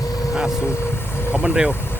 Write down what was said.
50 คอมมันเร็ว